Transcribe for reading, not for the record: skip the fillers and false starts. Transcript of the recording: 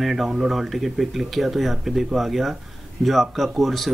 मैंने download hall ticket पे click किया तो यहाँ पे देखो आ गया जो आपका कोर्स है।